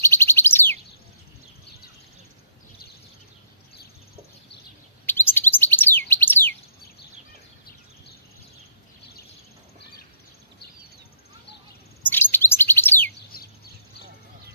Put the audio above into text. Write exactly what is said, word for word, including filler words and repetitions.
(no speech)